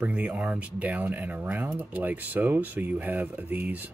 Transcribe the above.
Bring the arms down and around like so, so you have these